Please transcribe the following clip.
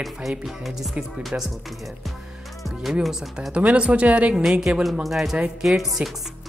5 ही है जिसकी स्पीड 10 होती है, तो ये भी हो सकता है। तो मैंने सोचा यार एक नई केबल मंगाया जाए Cat 6।